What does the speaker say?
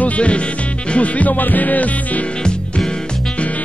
Luces, Justino Martínez.